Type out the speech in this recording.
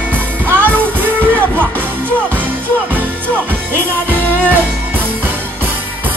All who feel raper, jump, jump, jump. In a day.